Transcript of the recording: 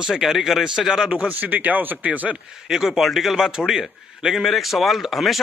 से कैरी कर रहे हैं। इससे ज्यादा दुखद स्थिति क्या हो सकती है सर? ये कोई पॉलिटिकल बात थोड़ी है। लेकिन मेरे एक सवाल हमेशा।